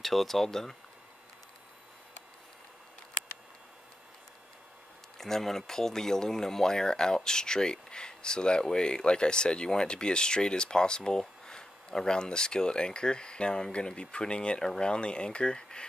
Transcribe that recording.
Until it's all done. And then I'm going to pull the aluminum wire out straight, so that way, like I said, you want it to be as straight as possible around the skillet anchor. Now I'm going to be putting it around the anchor.